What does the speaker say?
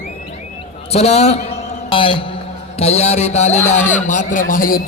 चला, तयारीत आलेला आहे मात्र महायुती.